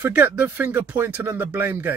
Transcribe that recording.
Forget the finger pointing and the blame game.